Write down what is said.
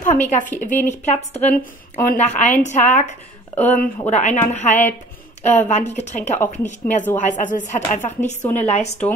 Mega viel, wenig Platz drin und nach einem Tag oder eineinhalb waren die Getränke auch nicht mehr so heiß. Also es hat einfach nicht so eine Leistung.